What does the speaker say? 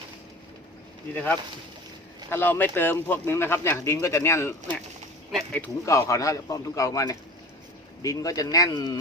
นี่นะครับ ถ้าเราไม่เติมพวกนี้นะครับเนี่ยดินก็จะแน่นเนี่ยไอ้ถุงเก่าเขานะครับป้อมถุงเก่ามาเนี่ย ดินก็จะแน่น